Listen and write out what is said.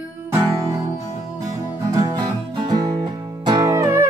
(no speech)